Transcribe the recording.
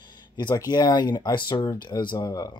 He's like, yeah, you know, I served as a